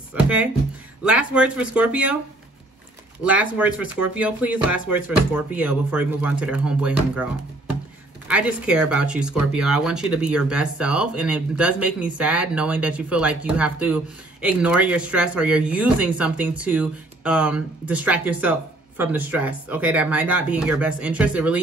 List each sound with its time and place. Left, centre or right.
0.1 s speech: centre
3.3 s speech: centre
8.3 s speech: centre